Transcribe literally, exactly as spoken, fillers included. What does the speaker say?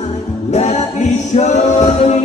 Let me show.